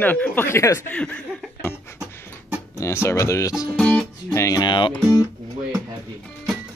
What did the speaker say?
No, fuck yes. Yeah, sorry about that. Just hanging out. Way heavy.